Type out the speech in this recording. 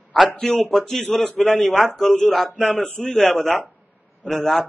આજથી હું 25 વર્ષ પહેલાની વાત કરું છું. રાતના અમે સૂઈ ગયા બધા અને રાત.